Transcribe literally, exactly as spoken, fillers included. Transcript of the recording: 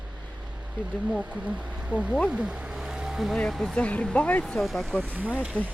Під мокру погоду. Воно якось загрібається отак от, знаєте.